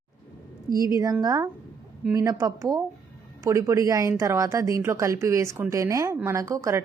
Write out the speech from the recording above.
ఈ విధంగా మినపప్పు పొడి పొడిగా అయిన తర్వాత దీంట్లో కలిపి వేసుకుంటేనే మనకు కరెక్ట్.